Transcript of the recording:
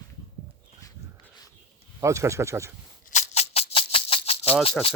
Chodź, chodź, chodź, chodź. Chodź, chodź.